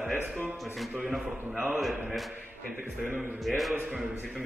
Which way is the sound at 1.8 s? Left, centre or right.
Centre.